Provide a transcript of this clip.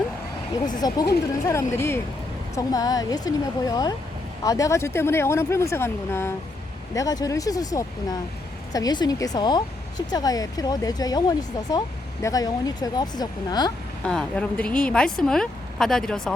이곳에서 복음 들은 사람들이 정말 예수님의 보혈, 아, 내가 죄 때문에 영원한 풀무에 가는구나. 내가 죄를 씻을 수 없구나. 참 예수님께서 십자가의 피로 내 죄 영원히 씻어서 내가 영원히 죄가 없어졌구나. 아, 여러분들이 이 말씀을 받아들여서.